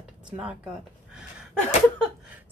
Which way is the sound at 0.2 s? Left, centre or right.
Centre.